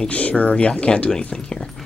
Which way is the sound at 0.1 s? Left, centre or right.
Left.